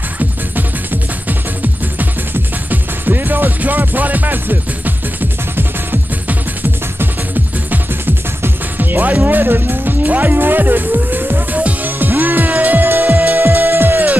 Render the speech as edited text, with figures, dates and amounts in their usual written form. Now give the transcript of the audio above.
You know it's current party massive. Are you ready? Are you ready? Yeah!